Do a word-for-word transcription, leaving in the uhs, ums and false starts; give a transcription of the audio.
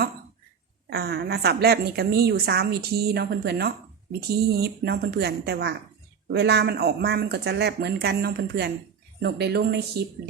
อ่าหน้าสับแลบนี่ก็มีอยู่สามวิธีเนาะเพื่อนๆเนาะวิธียิบเนาะเพื่อนๆแต่ว่าเวลามันออกมามันก็จะแลบเหมือนกันเนาะเพื่อนๆนกได้ลงในคลิป